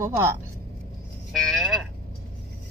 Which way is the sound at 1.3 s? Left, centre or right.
Centre.